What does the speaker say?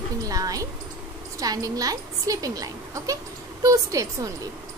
Line, standing line, sleeping line. Okay, two steps only.